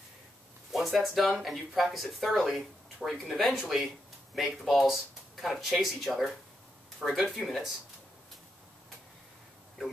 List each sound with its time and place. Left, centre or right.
0.7 s speech: centre